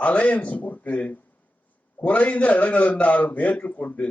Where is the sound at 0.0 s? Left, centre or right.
Left.